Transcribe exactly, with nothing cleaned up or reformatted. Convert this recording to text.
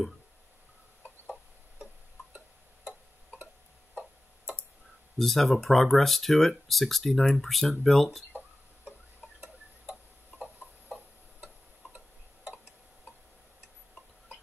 Does this have a progress to it? sixty-nine percent built.